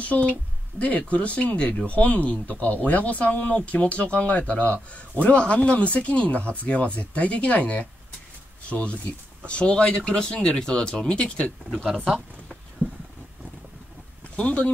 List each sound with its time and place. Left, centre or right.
0.0 s speech: left
12.8 s a sound: right
14.3 s speech: left